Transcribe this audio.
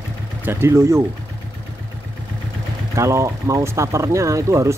Jadi loyo. Kalau mau starternya itu harus